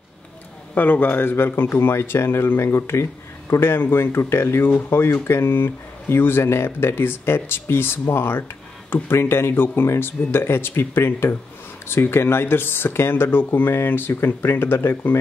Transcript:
Hello guys, welcome to my channel Mango Tree. Today I'm going to tell you how you can use an app that is HP Smart to print any documents with the HP printer. So you can either scan the documents, you can print the